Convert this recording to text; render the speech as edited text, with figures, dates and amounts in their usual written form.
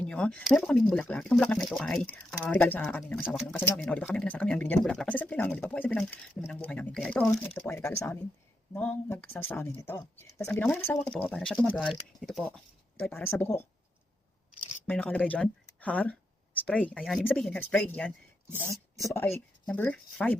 Inyo. Meron po kaming bulaklak. Itong bulaklak na ito ay regalo sa amin ng asawa ko nung kasal namin. O, di ba kami ang kinasal, kami ang binigyan ng bulaklak. Kasi simple lang, o, di ba? Buhay, simple lang naman ang buhay namin. Kaya ito po ay regalo sa amin nung nagkasal sa amin ito. Tapos ang ginawa ng asawa ko po, para siya tumagal, ito po, ito ay para sa buhok. May nakalagay dyan, hair spray. Ayan, ibig sabihin hair spray. Yan. Di ba? Ito po ay number 5.